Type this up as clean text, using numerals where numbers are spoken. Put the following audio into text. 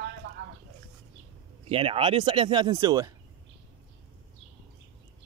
يعني عادي يصعدن اثنيناتهم سوا.